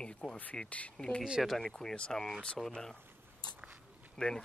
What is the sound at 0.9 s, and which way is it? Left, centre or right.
Speech, centre.